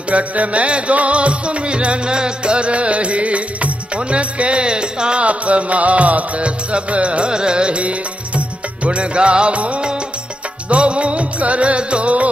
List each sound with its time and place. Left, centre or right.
0.1 s music: right
2.0 s music: right
5.2 s music: right
7.2 s music: right
7.8 s music: right